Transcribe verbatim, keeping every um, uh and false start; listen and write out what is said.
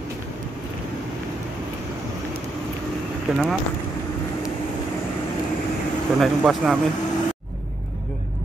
Ito na nga. Ito na yung bus namin.